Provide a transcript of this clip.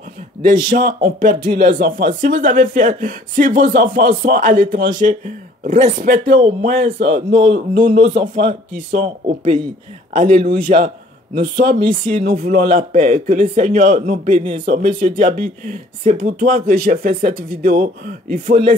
Des gens ont perdu leurs enfants. Si vous avez fait, si vos enfants sont à l'étranger, respectez au moins nos enfants qui sont au pays. Alléluia. Nous sommes ici, nous voulons la paix. Que le Seigneur nous bénisse. Monsieur Diaby, c'est pour toi que j'ai fait cette vidéo. Il faut laisser.